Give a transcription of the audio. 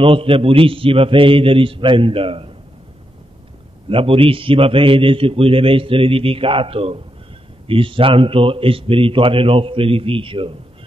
Nostra purissima fede risplenda, la purissima fede su cui deve essere edificato il santo e spirituale nostro edificio.